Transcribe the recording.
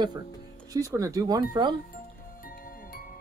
Different. She's going to do one from.